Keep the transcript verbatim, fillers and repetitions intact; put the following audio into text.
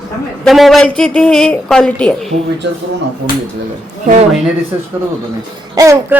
त्या मोबाईलची ती ही क्वालिटी आहे. खूप विचार करून हा फोन घेतलेला आहे. तीन महिने रिसर्च करत होतो मी. ए.